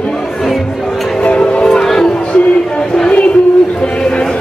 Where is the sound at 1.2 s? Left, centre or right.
Left.